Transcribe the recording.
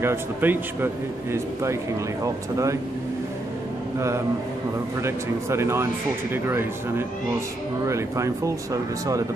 Go to the beach, but it is bakingly hot today. Well, they were predicting 39, 40 degrees, and it was really painful, so we decided the